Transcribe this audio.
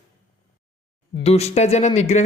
ദുഷ്ടജന നിഗ്രഹ.